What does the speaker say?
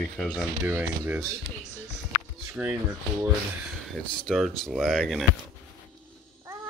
Because I'm doing this screen record, it starts lagging out.